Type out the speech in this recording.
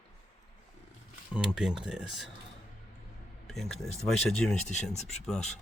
Piękny jest. Piękny jest. 29 tysięcy, przepraszam.